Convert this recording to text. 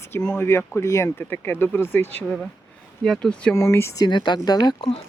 Мові accogliente, таке доброзичливе. Я тут в цьому місці не так далеко.